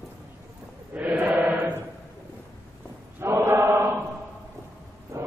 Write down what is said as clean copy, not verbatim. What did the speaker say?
Élèves, gendarmes.